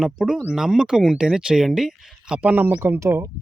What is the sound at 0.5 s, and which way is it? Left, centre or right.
Speech, centre.